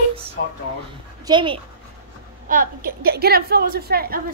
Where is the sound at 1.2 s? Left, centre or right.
Centre.